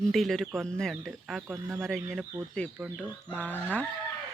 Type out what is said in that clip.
ഫ്രണ്ടിലൊരു കൊന്നയുണ്ട്. ആ കൊന്നമരം ഇങ്ങനെ പൂത്ത് നിൽപ്പുണ്ട്. മാങ്ങ.